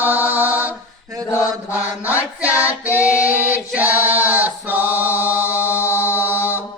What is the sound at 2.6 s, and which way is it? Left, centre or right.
Female singing, centre.